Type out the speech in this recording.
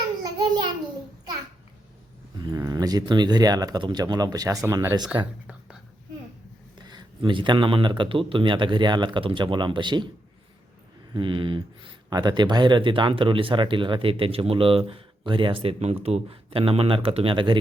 आणलं, घरी आणली का? म्हणजे तुम्ही घरी आलात का तुमच्या मुलांपाशी असं म्हणणार आहेस का? म्हणजे त्यांना म्हणणार का तू, तुम्ही आता घरी आलात का तुमच्या मुलांपाशी? आता ते बाहेर तिथं आंतरवली सराटीला राहते, त्यांचे मुलं घरी असतात, मग तू त्यांना म्हणणार का तुम्ही आता घरी?